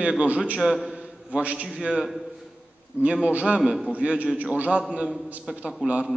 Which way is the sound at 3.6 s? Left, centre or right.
Centre.